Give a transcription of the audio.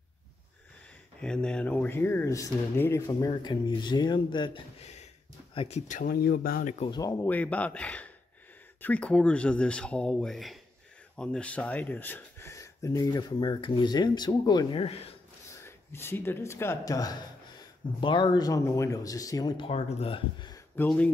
And then over here is the Native American Museum that I keep telling you about. It goes all the way about 3/4 of this hallway on this side is the Native American Museum. So we'll go in there. You see that it's got bars on the windows. It's the only part of the building.